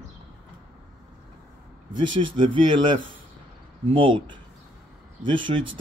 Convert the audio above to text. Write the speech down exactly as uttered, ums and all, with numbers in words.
This is the V L F mode. This switch